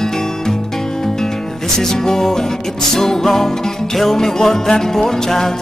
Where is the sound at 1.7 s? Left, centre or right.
Centre.